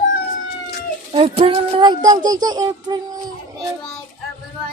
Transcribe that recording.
Airplane ride daw, Jay Jay, airplane. Ride, urban.